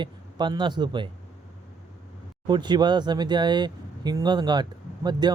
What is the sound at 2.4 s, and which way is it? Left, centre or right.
Speech, centre.